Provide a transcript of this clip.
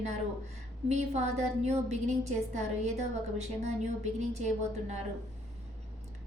మీ father new beginning చేస్తారు. ఏదో ఒక విషయంగా న్యూ బిగినింగ్ చేయబోతున్నారు.